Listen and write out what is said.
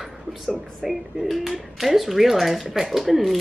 I'm so excited. I just realized if I open